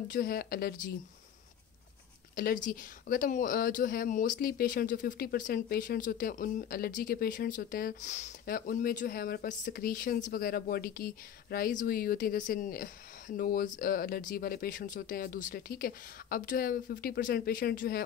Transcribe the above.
जो है एलर्जी वो कहते हैं जो है मोस्टली पेशेंट जो 50% पेशेंट्स होते हैं उन एलर्जी के पेशेंट्स होते हैं, उनमें जो है हमारे पास सिक्रीशंस वगैरह बॉडी की राइज हुई होती है, जैसे नोज़ एलर्जी वाले पेशेंट्स होते हैं या दूसरे, ठीक है। अब जो है 50% पेशेंट जो है।